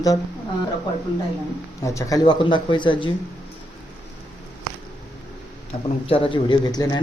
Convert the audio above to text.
तर फरक वाटून राहिला ना. अच्छा, खाली वाकून दाखवायचं आजी. आपण उपचाराचे व्हिडिओ घेतले नाही.